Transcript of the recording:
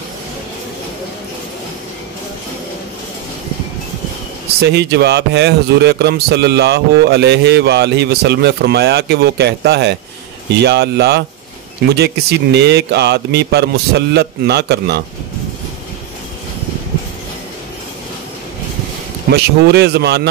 सही जवाब है, हुज़ूर अकरम सल्लल्लाहु अलैहि वसल्लम ने फरमाया कि वो कहता है, या अल्लाह मुझे किसी नेक आदमी पर मुसल्लत ना करना। मशहूर ज़माना।